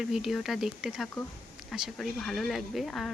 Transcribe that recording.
ভিডিওটা দেখতে থাকো, আশা করি ভালো লাগবে। আর।